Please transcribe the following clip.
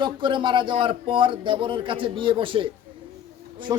করে মারা যাওয়ার পর দেবরের কাছে বিয়ে বসে।